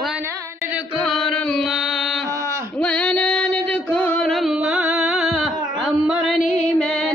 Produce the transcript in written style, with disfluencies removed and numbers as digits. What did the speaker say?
وأنا نذكر الله، وأنا نذكر الله، عمرني ما.